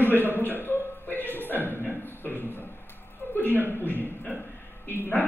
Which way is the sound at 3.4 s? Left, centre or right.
Left.